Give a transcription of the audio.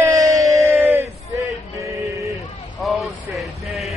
Sydney, oh Sydney.